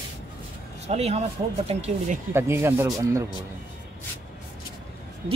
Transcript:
साले यहाँ मत फोड़, टंकी उड़ जाएगी। टंकी के अंदर अंदर फोड़।